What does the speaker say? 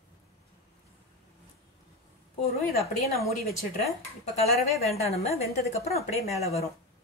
போதும், இதை அப்படியே நான் மூடி வச்சிடுறேன். இப்போ கலரவே வேண்டாம், நம்ம வெந்ததுக்கப்புறம் அப்படியே மேலே வரும்.